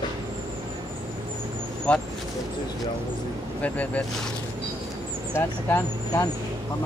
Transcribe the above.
What? Wait, wait, wait. อาจารย์อาจารย์อาจารย์.